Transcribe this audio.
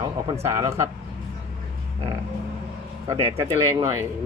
ออกพรรษาแล้วครับ ก็แดดก็จะแรงหน่อย